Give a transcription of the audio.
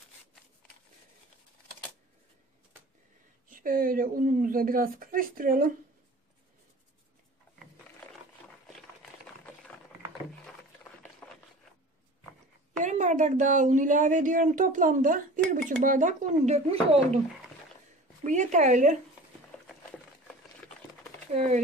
Şöyle unumuza biraz karıştıralım. Yarım bardak daha un ilave ediyorum. Toplamda 1,5 bardak un dökmüş oldum. Bu yeterli. Şöyle.